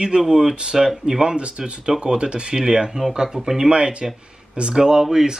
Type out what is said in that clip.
Откидываются, и вам достается только вот это филе. Но, как вы понимаете, с головы, с